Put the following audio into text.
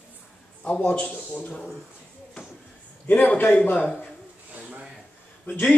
I watched it one time. He never came back. Amen. But Jesus.